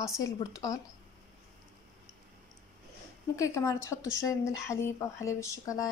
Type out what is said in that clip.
عصير البرتقال. ممكن كمان تحطوا شوي من الحليب أو حليب الشوكولا.